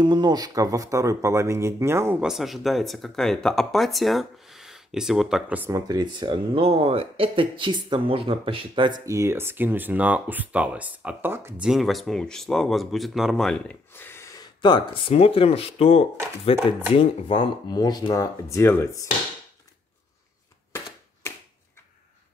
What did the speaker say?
Немножко во второй половине дня у вас ожидается какая-то апатия, если вот так просмотреть, но это чисто можно посчитать и скинуть на усталость. А так, день 8 числа у вас будет нормальный. Так, смотрим, что в этот день вам можно делать.